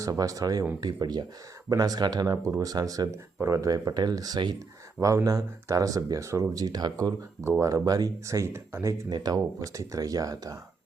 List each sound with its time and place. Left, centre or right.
0.0 s speech: right
4.9 s speech: right
9.0 s speech: right
9.4 s speech: right